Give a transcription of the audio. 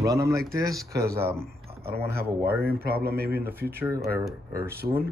Run them like this because I don't want to have a wiring problem maybe in the future or soon.